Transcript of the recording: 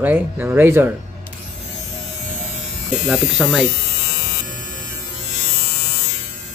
Okay? Ng Razer. Lapit ko sa mic.